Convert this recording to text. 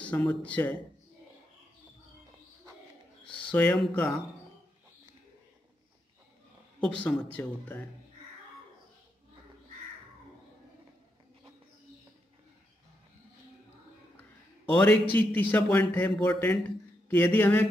समुच्चय स्वयं का उपसमुच्चय होता है। और एक चीज, तीसरा पॉइंट है इंपॉर्टेंट, कि यदि हमें